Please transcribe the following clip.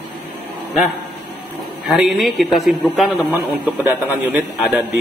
Nah, hari ini kita simpulkan teman-teman untuk kedatangan unit ada di